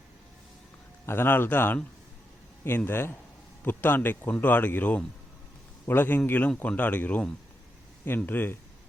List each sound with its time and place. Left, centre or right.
1.0 s speech: left